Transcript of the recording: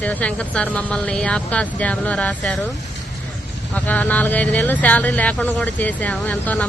Shivshankar sir మమ్మల్ని ఆప్కాస్ జాబ్లో రాశారు. ఒక 4-5 నెలలు శాలరీ లేకుండా కూడా చేసాము. ఎంతో.